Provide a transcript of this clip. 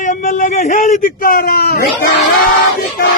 ಎಂಎಲ್ಎಗೆ ಹೇಳಿ ಧಿಕ್ಕಾರ.